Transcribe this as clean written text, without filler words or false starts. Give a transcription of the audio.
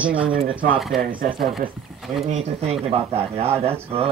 On the truck there, is just because we need to think about that. Yeah, that's good.